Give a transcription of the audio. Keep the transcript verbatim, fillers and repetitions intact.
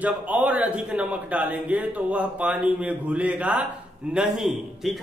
जब और अधिक नमक डालेंगे तो वह पानी में घुलेगा नहीं, ठीक।